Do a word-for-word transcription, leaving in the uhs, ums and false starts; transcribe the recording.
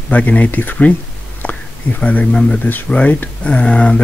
Back in eighty-three, if I remember this right. Uh,